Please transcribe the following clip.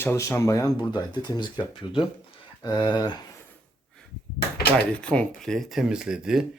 Çalışan bayan buradaydı. Temizlik yapıyordu. Daire komple temizledi.